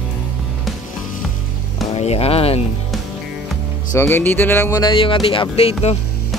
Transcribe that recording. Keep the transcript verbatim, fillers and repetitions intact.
Ayan. So hanggang dito na lang muna yung ating update, no.